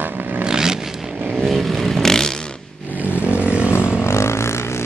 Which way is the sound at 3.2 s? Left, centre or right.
Left.